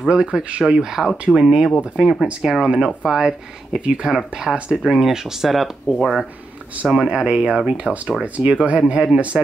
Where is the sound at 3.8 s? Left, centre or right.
Centre.